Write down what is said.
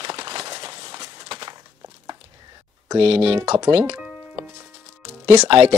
Cleaning coupling. This item